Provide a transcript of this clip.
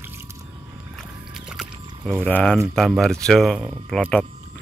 Kelurahan Tambarjo, Plotot.